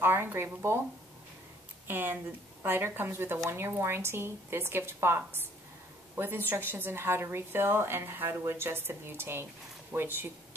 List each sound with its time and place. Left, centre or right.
0.0 s a woman's voice: right
1.9 s a woman's voice: right